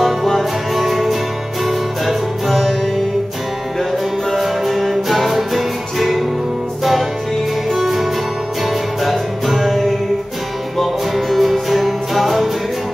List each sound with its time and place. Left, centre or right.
0.0 s music: centre
4.4 s music: centre